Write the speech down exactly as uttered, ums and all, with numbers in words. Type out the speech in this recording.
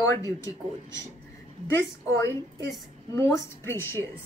Your beauty coach. This oil is most precious.